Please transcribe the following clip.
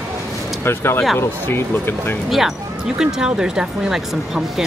I just got like little seed looking things. Yeah, you can tell there's definitely like some pumpkin.